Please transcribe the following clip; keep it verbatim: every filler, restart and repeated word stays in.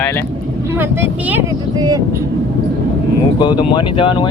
એટલે મને તો તે કીધું તું. હું કહું તો મોની જવાનું હોય.